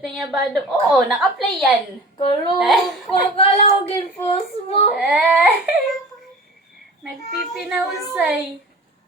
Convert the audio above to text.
Niya bado. Oo, naka-play yan. Kaloko, akala ko gin-post mo. Eh, nagpipinahusay.